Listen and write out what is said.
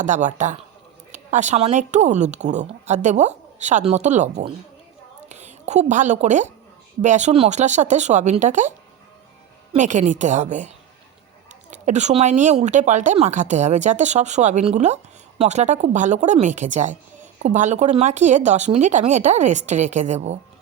আদা বাটা আর সামান্য একটু হলুদ গুঁড়ো, আর দেবো স্বাদ মতো লবণ। খুব ভালো করে বেসন মশলার সাথে সোয়াবিনটাকে মেখে নিতে হবে। একটু সময় নিয়ে উল্টে পাল্টে মাখাতে হবে, যাতে সব সোয়াবিনগুলো মশলাটা খুব ভালো করে মেখে যায়। খুব ভালো করে মাখিয়ে 10 মিনিট আমি এটা রেস্টে রেখে দেবো।